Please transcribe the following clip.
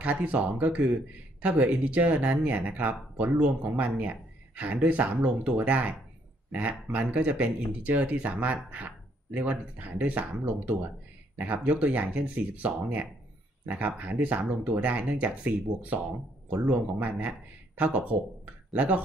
ค่าที่ 2 ก็คือถ้าเผื่อ integer นั้นเนี่ยนะครับผลรวมของมันเนี่ยหารด้วย 3 ลงตัวได้ นะฮะมันก็จะเป็น integer ที่สามารถ เรียกว่าหารด้วย 3 ลงตัวนะครับยกตัวอย่างเช่น 42 เนี่ย นะครับหารด้วย 3 ลงตัวได้เนื่องจาก4บวก2ผลรวมของมันนะฮะเท่ากับ 6 แล้วก็